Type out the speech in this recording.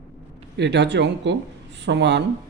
এটা হচ্ছে অঙ্ক সমান।